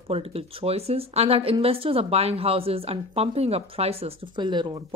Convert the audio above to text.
Political choices, and that investors are buying houses and pumping up prices to fill their own